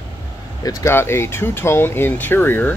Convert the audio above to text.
It's got a two-tone interior.